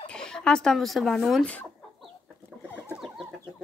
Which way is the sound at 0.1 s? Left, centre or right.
Centre.